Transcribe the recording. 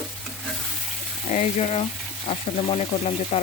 এই জন্য আসলে মনে করলাম যে তার।